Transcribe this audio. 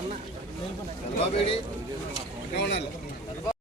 బాబేడి.